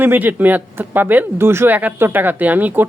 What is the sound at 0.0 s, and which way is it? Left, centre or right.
Speech, right.